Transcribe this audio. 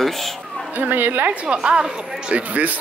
Neus. Ja, maar je lijkt wel aardig op. Ik wist.